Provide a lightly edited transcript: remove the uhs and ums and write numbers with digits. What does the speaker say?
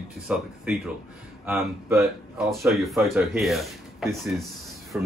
To Southwark Cathedral. But I'll show you a photo here. This is from